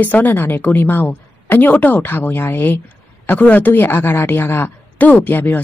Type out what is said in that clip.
စောနန္ဒာနဲ့ကိုနီမကိုအညို့အတော့ထားပုံရတယ်။အခုတော့သူ့ရဲ့အာဃာတတရားကသူ့ကိုပြန်ပြီးတော့